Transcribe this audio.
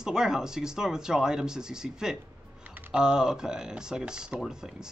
The warehouse. You can store and withdraw items as you see fit. Oh, okay. So I can store things.